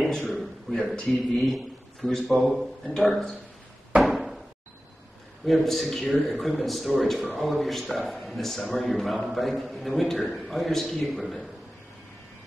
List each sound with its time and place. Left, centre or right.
0.3 s a man's voice: centre
4.0 s door: centre
5.4 s a man's voice: centre